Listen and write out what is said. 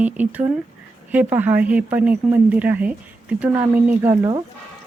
इथून हे पहा, हे पण एक मंदिर आहे. तिथून आम्ही निघालो.